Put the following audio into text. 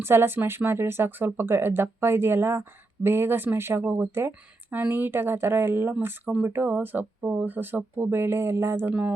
ಸಲ ಸ್ಮ್ಯಾಶ್ ಮಾಡಿದ್ರೆ ಸಾಕು. ಸ್ವಲ್ಪ ದಪ್ಪ ಇದೆಯಲ್ಲ, ಬೇಗ ಸ್ಮ್ಯಾಶ್ ಆಗೋಗುತ್ತೆ. ನೀಟಾಗಿ ಆ ಥರ ಎಲ್ಲ ಮಸ್ಕೊಂಬಿಟ್ಟು ಸೊಪ್ಪು ಬೇಳೆ ಎಲ್ಲದನ್ನು.